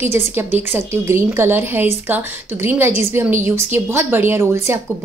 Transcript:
जैसे कि आप देख सकते हो ग्रीन कलर है इसका, तो ग्रीन वेजीज भी हमने यूज़ किए। बहुत बढ़िया रोल से आपको।